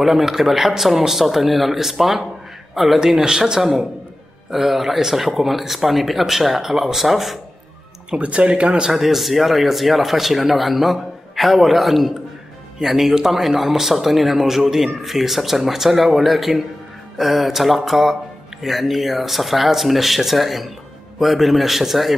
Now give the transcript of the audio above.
ولا من قبل حتى المستوطنين الإسبان الذين شتموا رئيس الحكومة الإسباني بأبشع الأوصاف. وبالتالي كانت هذه الزيارة هي زيارة فاشلة نوعا ما. حاول أن يعني يطمئن المستوطنين الموجودين في سبتة المحتلة، ولكن تلقى يعني صفعات من الشتائم، وابل من الشتائم.